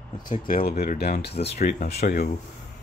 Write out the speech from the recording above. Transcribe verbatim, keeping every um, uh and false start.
Let's take the elevator down to the street and I'll show you.